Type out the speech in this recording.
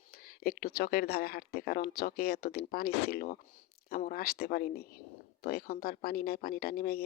একটু চকের ধারে হাঁটতে, কারণ চকে এতদিন পানি ছিল, আমরা আসতে পারিনি। তো এখন তো আর পানি নাই, পানিটা নেমে।